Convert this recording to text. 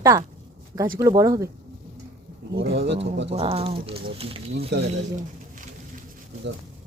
গাছগুলো বড় হবে, বড় হবে, থোপা থোপা।